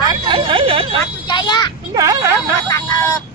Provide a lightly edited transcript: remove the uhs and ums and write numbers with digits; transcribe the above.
Batu Jaya. Yang buat tanggal.